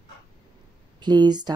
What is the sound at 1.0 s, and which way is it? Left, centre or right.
Speech, centre.